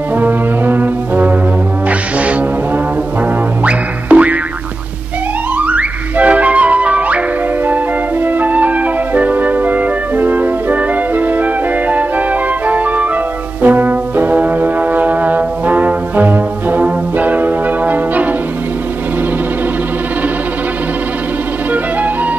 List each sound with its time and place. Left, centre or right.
0.1 s brass instrument: right
1.9 s music: right
3.6 s music: right
5.6 s music: right
13.6 s brass instrument: right